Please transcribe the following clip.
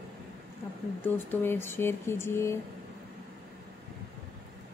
अपने दोस्तों में शेयर कीजिए।